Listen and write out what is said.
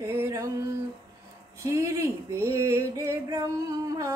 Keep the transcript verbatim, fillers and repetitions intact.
Shri Ved Brahma.